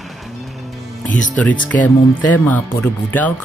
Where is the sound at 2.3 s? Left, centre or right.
Centre.